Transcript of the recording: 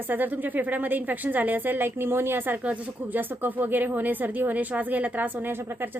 जर तुमच्या फेफड्यामध्ये इन्फेक्शन झाले असेल, लाईक निमोनियासारखं, जसं खूप जास्त कफ वगैरे होणे, सर्दी होणे, श्वास घ्यायला त्रास होणे, अशा प्रकारच्या.